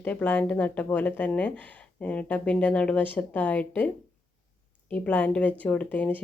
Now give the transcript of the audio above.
Plant നട്ട പോലെ തന്നെ ടബിന്റെ നടുവശത്തായിട്ട് ഈ പ്ലാന്റ് വെച്ച് കൊടുത്തതിന്.